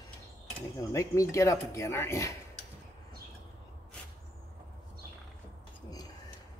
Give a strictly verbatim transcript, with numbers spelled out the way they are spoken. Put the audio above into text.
You're gonna make me get up again, aren't you?